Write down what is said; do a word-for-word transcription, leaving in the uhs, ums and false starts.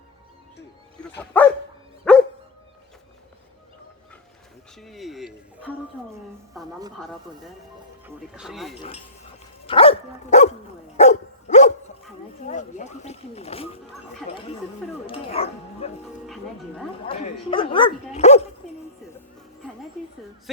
그렇지. 일어서. 그렇지. 하루 종일 나만 바라보는 우리 강아지. 이야기하고 싶은 거예요. 강아지의 이야기가 들리는 강아지 숲으로 오세요. 강아지와 당신의 이야기가 시작되는 숲, 강아지 숲.